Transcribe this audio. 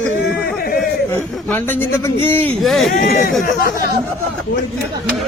Mantan kita pergi.